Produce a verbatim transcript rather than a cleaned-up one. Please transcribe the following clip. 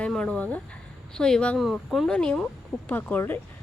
ಮಾಡುವಾಗ. ಸೊ ಇವಾಗ ನೋಡಿಕೊಂಡು ನೀವು ಉಪ್ಪು ಹಾಕ್ಕೊಳ್ರಿ.